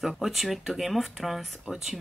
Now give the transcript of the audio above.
O ci metto Game of Thrones o ci